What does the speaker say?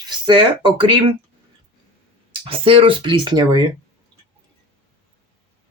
Все, окрім сиру з пліснявої.